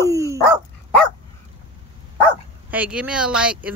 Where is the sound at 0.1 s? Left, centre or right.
Centre.